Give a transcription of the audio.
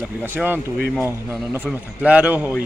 La explicación, no fuimos tan claros hoy.